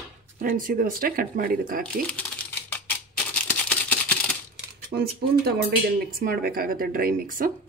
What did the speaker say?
Friends, ಇದು ಅಷ್ಟೇ cut ಮಾಡಿ ಇದಕ್ಕೆ ಹಾಕಿ ಒಂದು ಸ್ಪೂನ್ ತೊಗೊಂಡು ಇದನ್ನು ಮಿಕ್ಸ್ ಮಾಡಬೇಕಾಗತ್ತೆ, ಡ್ರೈ ಮಿಕ್ಸು.